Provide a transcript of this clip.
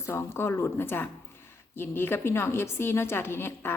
2ก็หลุดนะจ๊ะ ยินดีกับพี่น้อง FC เนาะจ้ะที่เนี่ยตาม